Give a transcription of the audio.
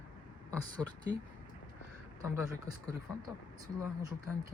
Асорті. Там навіть якась коріфанта ціла жовтенька.